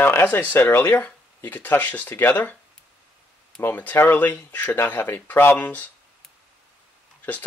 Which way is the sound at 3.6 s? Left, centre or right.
Left.